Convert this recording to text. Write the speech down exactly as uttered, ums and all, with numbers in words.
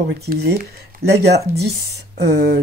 Utiliser. Là, il y a dix, euh,